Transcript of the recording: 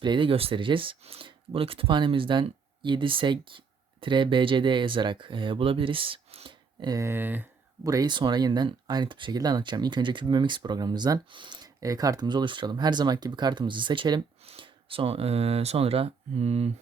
Display'de göstereceğiz. Bunu kütüphanemizden 7seg-bcd yazarak bulabiliriz. Burayı sonra yeniden ayrıntılı bir şekilde anlatacağım. İlk önce CubeMX programımızdan kartımızı oluşturalım. Her zamanki gibi kartımızı seçelim. Sonra.